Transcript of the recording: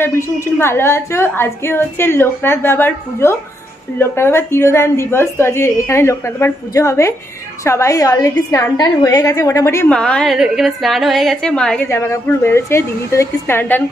ভীষণ ভীষণ ভালো আছো। আজকে হচ্ছে লোকনাথ বাবার পুজো, লোকনাথ বাবার তিরোধান দিবস। তো আজকে এখানে লোকনাথ বাবার পুজো হবে। সবাই অলরেডি স্নান টান হয়ে গেছে মোটামুটি। মা এখানে স্নান হয়ে গেছে, মা একে জামা কাপড় বেরোচ্ছে, দিদি তো দেখছি স্নান টান।